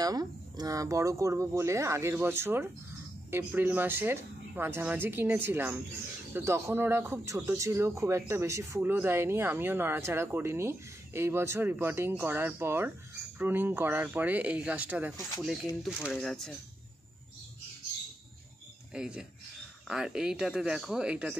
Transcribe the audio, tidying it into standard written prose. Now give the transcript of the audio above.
বড় করব বলে আগের বছর এপ্রিল মাসের মাঝামাঝি কিনেছিলাম। তো তখন ওরা খুব ছোট ছিল, খুব একটা বেশি ফুলও দেয়নি, আমিও নড়াচড়া করিনি। এই বছর রিপোর্টিং করার পর, প্রুনিং করার পরে এই গাছটা দেখো ফুলে কিন্তু ভরে গেছে, এই যে। আর এইটাতে দেখো, এইটাতে।